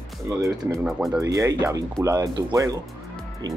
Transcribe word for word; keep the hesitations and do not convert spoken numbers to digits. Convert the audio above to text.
Solo debes tener una cuenta de E A ya vinculada en tu juego.